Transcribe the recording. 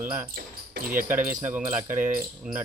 వల్ల ఇది ఎక్కడ వేసిన గొంగలు అక్కడే ఉన్న.